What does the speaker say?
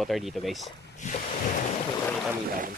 Water dito, guys. Makikita mo ilalim.